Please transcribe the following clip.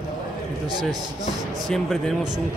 Entonces siempre tenemos un